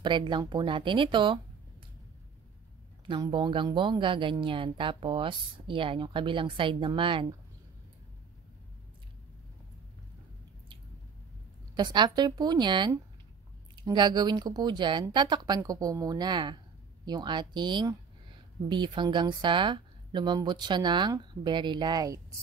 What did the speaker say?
Spread lang po natin ito ng bonggang-bongga, ganyan. Tapos, yan, yung kabilang side naman. Tapos, after po nyan, ang gagawin ko po dyan, tatakpan ko po muna yung ating beef hanggang sa lumambot siya ng very light.